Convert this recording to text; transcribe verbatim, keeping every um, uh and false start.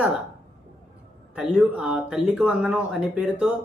కదా. తల్లి తల్లికి వందనం అనే పేరుతో.